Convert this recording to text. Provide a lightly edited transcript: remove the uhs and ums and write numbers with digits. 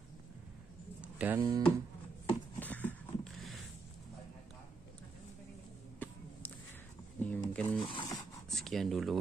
Dan ini mungkin sekian dulu.